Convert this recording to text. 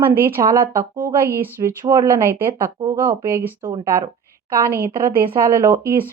మంది చాలా తక్కువగా ఈ స్విచ్ బోర్డులను అయితే తక్కువగా ఉపయోగిస్తూ ఉంటారు. కానీ ఇతర దేశాలలో ఈ